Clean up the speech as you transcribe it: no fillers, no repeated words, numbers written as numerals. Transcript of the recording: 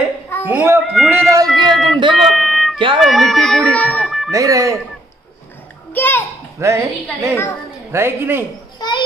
मुंह में पूड़ी डाल के तुम देखो क्या वो मिट्टी पूड़ी नहीं रहे, रहे नहीं रहे कि नहीं?